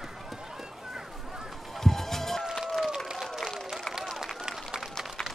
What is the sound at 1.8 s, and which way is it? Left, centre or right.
Run, centre.